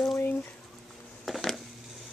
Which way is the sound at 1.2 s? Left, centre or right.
Centre.